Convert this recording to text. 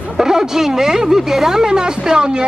Rodziny wybieramy na stronie.